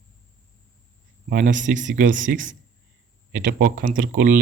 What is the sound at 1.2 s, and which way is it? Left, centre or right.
Speech, right.